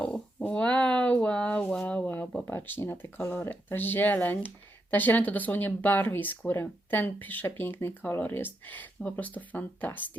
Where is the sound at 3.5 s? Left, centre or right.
Left.